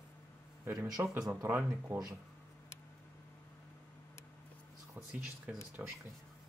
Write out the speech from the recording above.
Ремешок из натуральной кожи с классической застежкой.